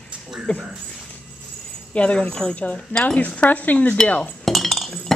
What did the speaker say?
Yeah, they're going to kill each other. Now he's crushing the dill.